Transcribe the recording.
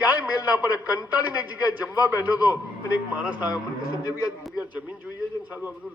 ક્યાંય મેલ ના પડે. કંટાળીને એક જગ્યાએ જમવા બેઠો હતો અને એક માણસ આવ્યો, મને કે, "સંજયભાઈ, આજ યાર જમીન જોઈએ છે ને સાલું આ બધું."